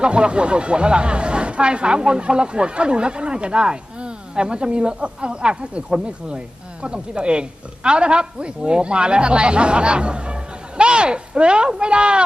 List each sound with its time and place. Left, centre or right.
0.0 s speech: right